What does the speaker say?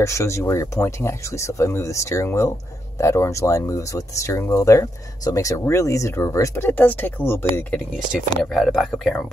It shows you where you're pointing actually, so if I move the steering wheel, that orange line moves with the steering wheel there. So it makes it real easy to reverse, but it does take a little bit of getting used to if you never had a backup camera.